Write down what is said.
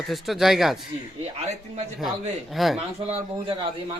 যথেষ্ট জায়গা আছে। জি, এই 2.5-3 মাস যে পালবে, মাংস লাগার বহু জায়গা আছে। এই।